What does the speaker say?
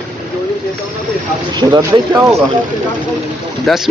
शहजाद भाई क्या होगा? 10।